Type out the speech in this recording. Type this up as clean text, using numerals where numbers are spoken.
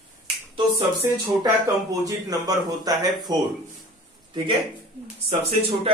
तो सबसे छोटा कंपोजिट नंबर होता है 4, ठीक है। सबसे छोटा।